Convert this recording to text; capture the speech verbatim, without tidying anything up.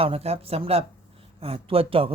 นะครับสำหรับตัวเจาะ